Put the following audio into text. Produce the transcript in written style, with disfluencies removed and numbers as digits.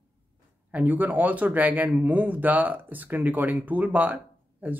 And you can also drag and move the screen recording toolbar as